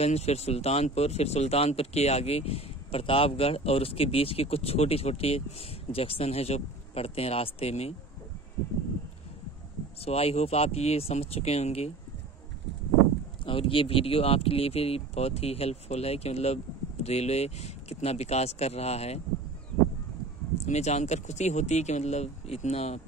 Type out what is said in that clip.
फिर सुल्तानपुर, फिर सुल्तानपुर के आगे प्रतापगढ़ और उसके बीच के कुछ छोटे छोटे जंक्शन है जो पड़ते हैं रास्ते में। सो I hope आप ये समझ चुके होंगे और ये वीडियो आपके लिए भी बहुत ही हेल्पफुल है कि मतलब रेलवे कितना विकास कर रहा है। हमें जानकर खुशी होती है कि मतलब इतना।